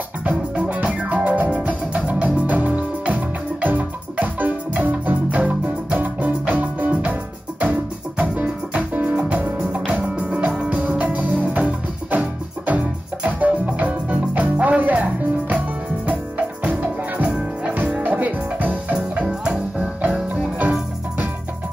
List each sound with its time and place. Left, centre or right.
0.2 s music: right
8.2 s music: right
16.6 s music: right
18.0 s music: right
19.2 s music: centre